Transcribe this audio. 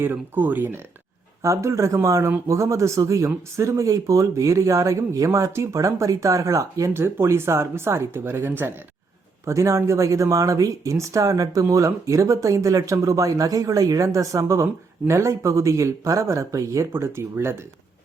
பேரும் கூறினர். அப்துல் ரஹ்மானும் முகமது சுகியும் சிறுமியைப் போல் வேறு யாரையும் ஏமாற்றி பணம் பறித்தார்களா என்று போலீசார் விசாரித்து வருகின்றனர். 14 வயது மாணவி இன்ஸ்டா நட்பு மூலம் 25 லட்சம் ரூபாய் நகைகளை இழந்த சம்பவம் நெல்லை பகுதியில் பரபரப்பை ஏற்படுத்தியுள்ளது.